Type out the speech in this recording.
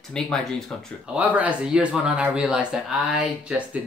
to make my dreams come true. However, as the years went on, I realized that I just did